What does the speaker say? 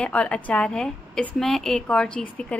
और अचार है। इसमें एक और चीज़ थी।